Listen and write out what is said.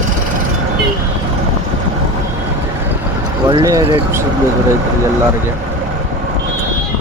ಒಳ್ಳೆಯ ರೇಟ್ ಸಿಗಬೇಕು ರೈತರಿಗೆ ಎಲ್ಲರಿಗೆ.